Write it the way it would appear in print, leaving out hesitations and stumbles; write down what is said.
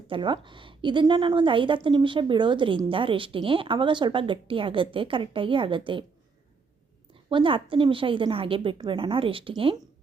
ಅಲ್ವಾ, ಇದನ್ನು ನಾನು ಒಂದು 5-10 ನಿಮಿಷ ಬಿಡೋದ್ರಿಂದ ರೆಸ್ಟಿಗೆ ಆವಾಗ ಸ್ವಲ್ಪ ಗಟ್ಟಿ ಆಗುತ್ತೆ, ಕರೆಕ್ಟಾಗಿ ಆಗುತ್ತೆ. ಒಂದು 10 ನಿಮಿಷ ಇದನ್ನು ಹಾಗೆ ಬಿಟ್ಬಿಡೋಣ ರೆಸ್ಟಿಗೆ.